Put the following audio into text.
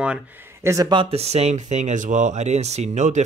One is about the same thing as well. I didn't see no difference.